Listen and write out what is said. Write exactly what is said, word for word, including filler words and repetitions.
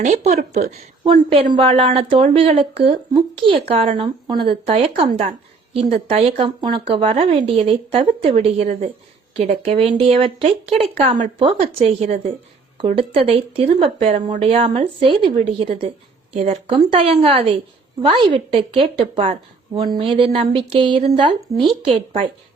பொறுப்பு. உன் பெரும்பாலான தோல்விகளுக்கு முக்கிய காரணம் உனது தயக்கம்தான். இந்த தயக்கம் உனக்கு வர வேண்டியதை தவிர்த்து விடுகிறது. கிடைக்க வேண்டியவற்றை கிடைக்காமல் போகச் செய்கிறது. கொடுத்ததை திரும்ப பெற முடியாமல் செய்து விடுகிறது. எதற்கும் தயங்காதே. வாய் விட்டு கேட்டுப்பார். உன் மீது நம்பிக்கை இருந்தால் நீ கேட்பாய்.